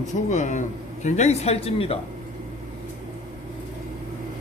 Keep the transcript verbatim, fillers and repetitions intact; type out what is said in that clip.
속은 굉장히 살찝니다.